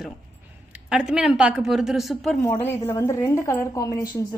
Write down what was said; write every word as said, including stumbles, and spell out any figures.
அடுத்துமே நம்ம பார்க்க போகிறது ஒரு சூப்பர் மாடல். இதில் வந்து ரெண்டு கலர் காம்பினேஷன்ஸ்.